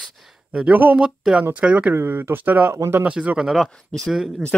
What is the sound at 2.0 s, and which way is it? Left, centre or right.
Speech, right.